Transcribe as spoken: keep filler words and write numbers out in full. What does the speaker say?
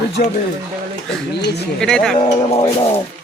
এটাই থাক।